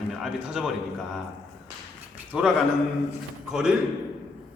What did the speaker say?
압이 터져버리니까 돌아가는 거를.